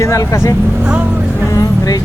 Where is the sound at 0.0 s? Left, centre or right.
Left.